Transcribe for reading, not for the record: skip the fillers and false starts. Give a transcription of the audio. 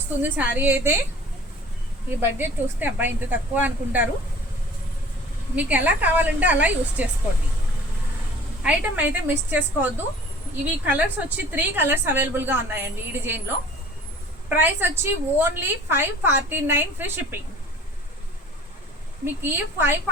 వస్తుంది శారీ అయితే. ఈ బడ్జెట్ చూస్తే అబ్బాయి ఇంత తక్కువ అనుకుంటారు. మీకు ఎలా కావాలంటే అలా యూస్ చేసుకోండి. ఐటమ్ అయితే మిస్ చేసుకోవద్దు. ఇవి కలర్స్ వచ్చి 3 కలర్స్ అవైలబుల్గా ఉన్నాయండి ఈ డిజైన్లో. ప్రైస్ వచ్చి only 549 free shipping. మీకు ఈ 5.